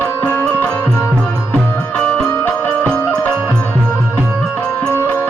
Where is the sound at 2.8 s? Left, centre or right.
Centre.